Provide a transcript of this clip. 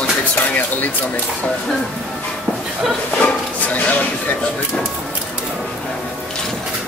Keeps throwing out the lids on me, so saying I can keep that lid.